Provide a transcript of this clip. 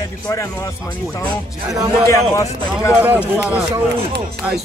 A vitória é nossa, mano. Então, o mundo é nosso, tá ligado? Vou puxar um.